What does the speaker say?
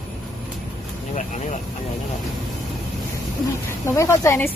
นี่แหละ อันนี้แหละ อันใหญ่นี่แหละ หนูไม่เข้าใจใน